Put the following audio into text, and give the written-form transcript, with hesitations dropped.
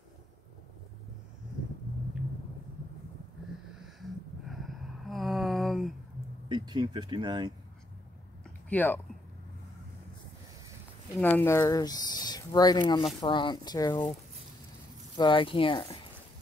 1859. Yep. And then there's writing on the front too, but I can't.